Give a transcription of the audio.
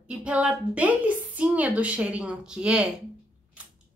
E pela delicinha do cheirinho que é,